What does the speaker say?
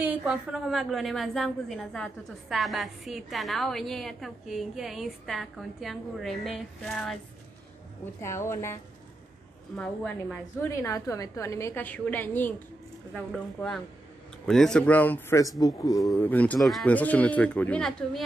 Kwa mfano kama aglonema zangu zinazaa watoto 7, 6, na wao wenyewe hata ukiingia Insta account yangu Reme Flowers utaona maua ni mazuri na watu wametoa, nimeweka shuhuda nyingi za udongo wangu kwenye Instagram, Facebook, kwenye mitandao, kwenye social network kwa ujumla. Mimi natumia.